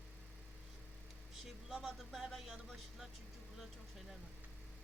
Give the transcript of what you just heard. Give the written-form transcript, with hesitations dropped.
Bir şey bulamadım mı hemen yanıma ışınlan çünkü burada çok şeyler var.